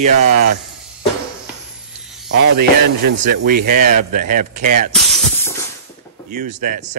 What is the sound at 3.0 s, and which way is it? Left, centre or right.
Speech, right.